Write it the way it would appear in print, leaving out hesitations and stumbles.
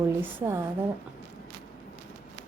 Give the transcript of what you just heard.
പൊളി സാധനം.